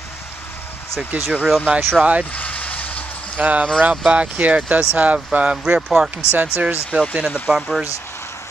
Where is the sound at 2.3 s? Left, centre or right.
Left.